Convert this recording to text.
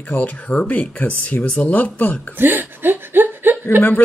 Called Herbie because he was a love bug. Remember